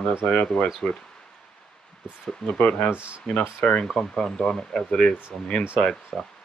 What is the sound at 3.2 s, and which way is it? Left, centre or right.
Speech, left.